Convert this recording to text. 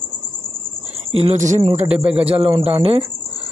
ఇల్లు వచ్చేసి 170 గజాల్లో ఉంటా అండి.